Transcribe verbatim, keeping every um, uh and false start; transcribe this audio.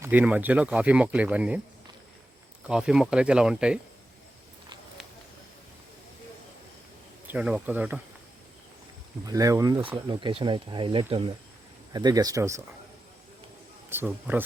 దీని మధ్యలో కాఫీ మొక్కలు ఇవన్నీ. కాఫీ మొక్కలు అయితే ఇలా ఉంటాయి చూడండి. ఒక్క తోట భలే ఉంది అసలు. లొకేషన్ అయితే హైలైట్ ఉంది. అదే guest house super.